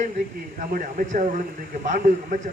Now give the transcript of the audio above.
இன்றைக்கு நம்முடைய அமைச்சர் அவர்களும் இன்றைக்கு மாண்பு அமைச்சர்.